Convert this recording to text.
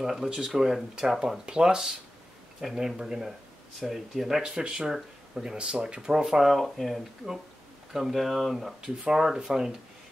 But let's just go ahead and tap on plus, and then we're going to say DMXFixture. We're going to select a profile and come down not too far to find